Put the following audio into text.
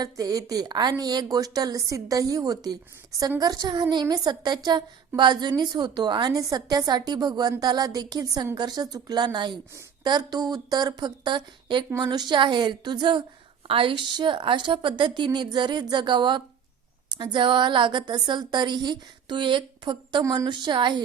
येते आणि एक गोष्ट सिद्धही होते. संघर्ष हा नेहमी सत्याच्या बाजूनीच होतो आणि सत्यासाठी भगवंताला देखील संघर्ष चुकला नाही. तर तू तर फक्त एक मनुष्य आहे. तुझं आयुष्य अशा पद्धतीने जरी जगावा लागत असेल तरीही तू एक फक्त मनुष्य आहे.